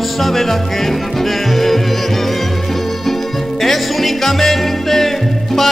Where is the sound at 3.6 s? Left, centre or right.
Centre.